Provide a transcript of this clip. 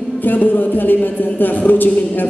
Kabura kalimatan takhruju min.